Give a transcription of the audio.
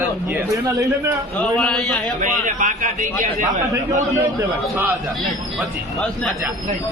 એના લઈ લે ને. પાકા થઈ ગયા છે. પાકા થઈ ગયા હોય તો લઈ જ લેવાય. 6000 25 50.